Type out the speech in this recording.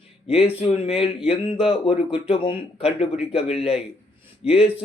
இயேசுவின் மேல் எந்த ஒரு குற்றமும் கண்டுபிடிக்கவில்லை. இயேசு.